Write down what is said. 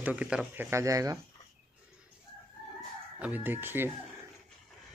की तरफ फेंका जाएगा। अभी देखिए।